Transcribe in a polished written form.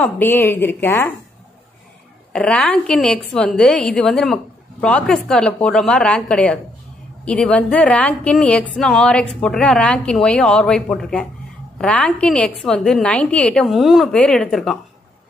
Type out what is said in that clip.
அப்படியே எழுதியிருக்கேன். ரேங்க் இன் எக்ஸ் வந்து இது வந்து நம்ம ப்ராக்ரஸ் கார்டில் போடுற மாதிரி ரேங்க் கிடையாது. இது வந்து ரேங்க் இன் எக்ஸ்னு ஆர்எக்ஸ் போட்டிருக்கேன், ரேங்க் இன் ஒய் ஆர்ஒய் போட்டிருக்கேன். ரேங்க் இன் எக்ஸ் வந்து 98 3 பேர் எடுத்திருக்கான்.